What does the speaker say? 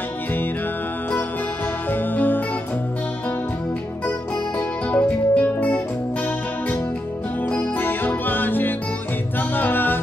Urupfu iyo rwaje guhitamo.